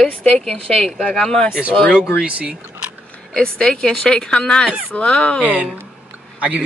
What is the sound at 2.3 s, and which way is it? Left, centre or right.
Speech, right.